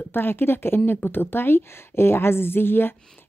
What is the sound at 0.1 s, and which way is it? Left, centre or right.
Speech, left.